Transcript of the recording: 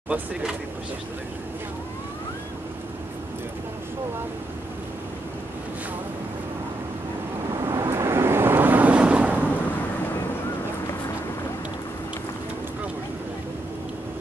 Посмотри, как ты почти что так же. Хорошо, ладно.